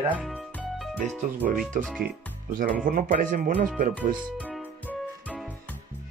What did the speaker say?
De estos huevitos que pues a lo mejor no parecen buenos, pero pues.